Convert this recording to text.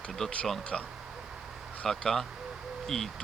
Do trzonka haka i